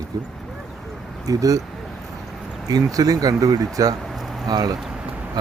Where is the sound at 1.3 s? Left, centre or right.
Right.